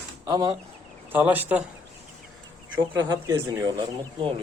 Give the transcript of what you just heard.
Ama talaşta çok rahat geziniyorlar, mutlu oluyorlar.